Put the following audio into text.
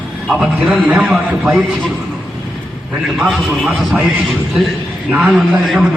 அப்ப திறன் மேம்பாட்டு பயிற்சி கொடுக்கணும். 2 மாசம் 3 மாசம் பயிற்சி கொடுத்து நான் வந்தா என்ன?